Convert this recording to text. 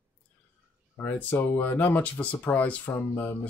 All right, so not much of a surprise from